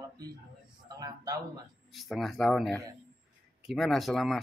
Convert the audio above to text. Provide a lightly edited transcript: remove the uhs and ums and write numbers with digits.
Lebih setengah tahun, Mas. Setengah tahun ya. Iya. Gimana selama